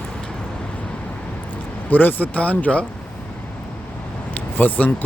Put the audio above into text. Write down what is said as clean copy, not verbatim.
Burası Tanca. Fas'ın